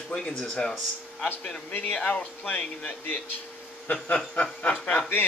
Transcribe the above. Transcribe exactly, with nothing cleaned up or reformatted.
Wiggins' house. I spent many hours playing in that ditch. Of course, back then.